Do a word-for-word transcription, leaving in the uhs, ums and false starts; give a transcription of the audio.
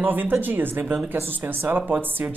noventa dias. Lembrando que a suspensão ela pode ser